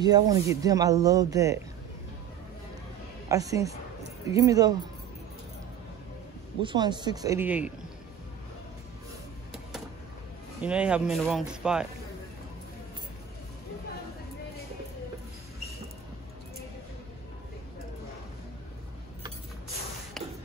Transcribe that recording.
Yeah, I want to get them. I love that. I seen, give me the, which one's $6.88? You know they have them in the wrong spot.